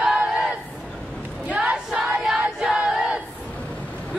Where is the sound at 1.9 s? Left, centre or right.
Centre.